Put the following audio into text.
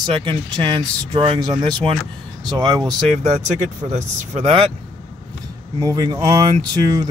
Second chance drawings on this one, so I will save that ticket for that. Moving on to the